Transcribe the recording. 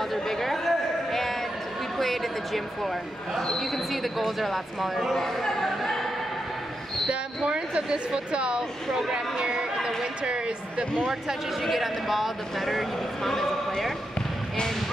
Are bigger, and we played in the gym floor. You can see the goals are a lot smaller as well. The importance of this futsal program here in the winter is the more touches you get on the ball, the better you become as a player. And